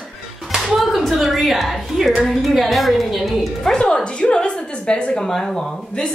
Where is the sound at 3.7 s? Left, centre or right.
Centre.